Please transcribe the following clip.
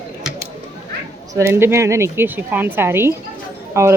So ரெண்டுமே வந்து நிக்கி chiffon saree. ஒரு.